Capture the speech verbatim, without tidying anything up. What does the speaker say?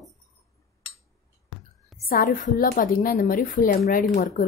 Sorry ஃபுல்லாக பார்த்தீங்கன்னா இந்த மாதிரி full embroidering work.